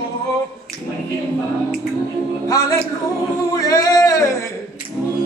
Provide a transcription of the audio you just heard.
Hallelujah.